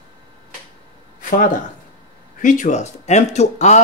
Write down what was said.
Further, which was M2R.